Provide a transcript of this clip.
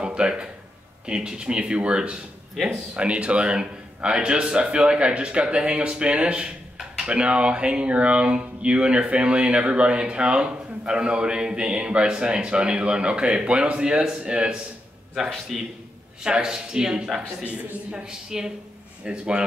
Zapotec. Can you teach me a few words? Yes. I need to learn. I feel like I just got the hang of Spanish, but now hanging around you and your family and everybody in town, I don't know what anything anybody's saying, so I need to learn. Okay, buenos días is Zaxtil. Zaxtil. Zaxtil. Zaxtil. Is buenos.